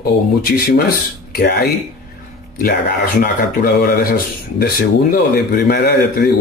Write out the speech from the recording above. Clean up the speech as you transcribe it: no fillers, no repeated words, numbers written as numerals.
O muchísimas que hay, le agarras una capturadora de esas de segunda o de primera, ya te digo.